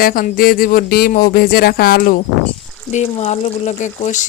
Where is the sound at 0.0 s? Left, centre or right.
Left.